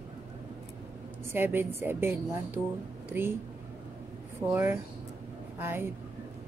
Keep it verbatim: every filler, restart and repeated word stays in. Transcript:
seven, seven. one, two, three, four, five,